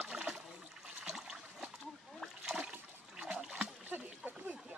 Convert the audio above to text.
Смотри, как вы прям.